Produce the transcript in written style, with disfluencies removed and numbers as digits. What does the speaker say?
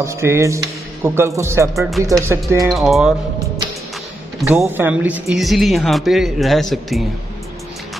Stairs को कल को सेपरेट भी कर सकते हैं और दो फैमिलीज इजीली यहाँ पे रह सकती हैं।